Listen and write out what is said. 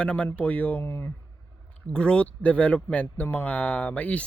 Naman po yung growth development ng mga mais.